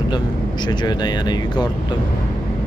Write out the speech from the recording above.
O'sha joydan yana yuk ortdim.